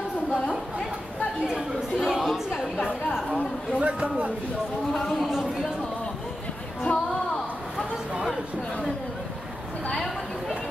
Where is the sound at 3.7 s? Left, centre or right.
Right.